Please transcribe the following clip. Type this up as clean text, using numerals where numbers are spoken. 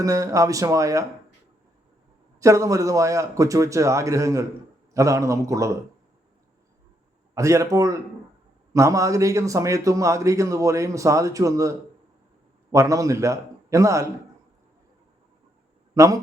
ആവശ്യമായ ചെറുതും വലുതുമായ കൊച്ചു കൊച്ചു ആഗ്രഹങ്ങൾ, അതാണ് നമുക്കുള്ളത്. അത് ചിലപ്പോൾ നാം ആഗ്രഹിക്കുന്ന സമയത്തും ആഗ്രഹിക്കുന്നത് പോലെയും സാധിച്ചു എന്ന് വരണമെന്നില്ല. എന്നാൽ നമുക്ക്.